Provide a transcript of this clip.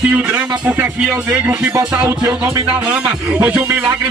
O drama, porque aqui é o negro que bota o teu nome na lama. Hoje o milagre.